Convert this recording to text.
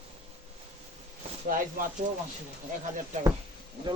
Price মাত্র 1000 টাকা। এটা।